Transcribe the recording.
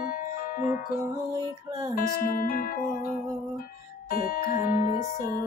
muga ikhlas nampa tekan besok.